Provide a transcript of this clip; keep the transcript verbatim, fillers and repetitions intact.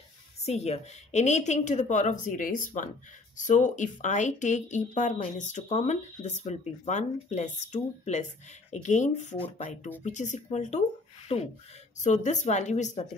See here, anything to the power of zero is one. So if I take e power minus two common, this will be one plus two plus again four by two, which is equal to two. So this value is nothing.